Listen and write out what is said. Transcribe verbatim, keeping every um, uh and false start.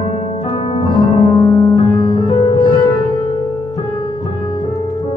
(no speech)